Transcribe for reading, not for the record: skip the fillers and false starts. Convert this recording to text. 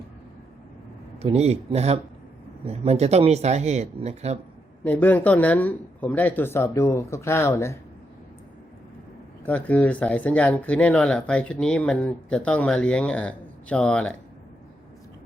ตัวนี้อีกนะครับ มันจะต้องมีสาเหตุนะครับ ในเบื้องต้นนั้นผมได้ตรวจสอบดูคร่าวๆนะ ก็คือสายสัญญาณคือแน่นอนแหละไฟชุดนี้มันจะต้องมาเลี้ยงจอแหละ